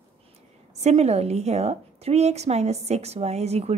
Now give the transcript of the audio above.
Similarly here, 3x minus 6y is equal